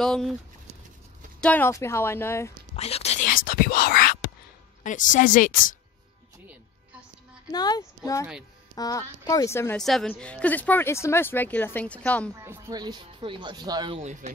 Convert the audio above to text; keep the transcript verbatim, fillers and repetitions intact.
Long. Don't ask me how I know. I looked at the S W R app and it says it. No, no. What train? Uh, probably seven oh seven, because it's probably it's the most regular thing to come. It's pretty, pretty much the only thing.